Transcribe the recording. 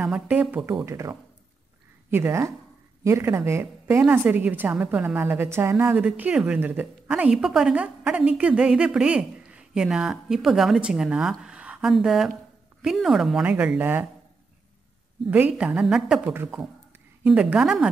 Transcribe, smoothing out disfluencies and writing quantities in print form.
நம்ம டேப் போட்டு ஓட்டிடுறோம். இதை ஏற்கனவே பேனா செருகி வச்ச அமைப்பு மேலே வச்சா என்ன ஆகுது? கீழே விழுந்துருது. ஆனால் இப்போ பாருங்கள், அட நிற்குது. இது எப்படி? ஏன்னா இப்போ கவனிச்சிங்கன்னா அந்த பின்னோட முனைகளில் வெயிட்டான நட்டை போட்டிருக்கோம். இந்த கனம்.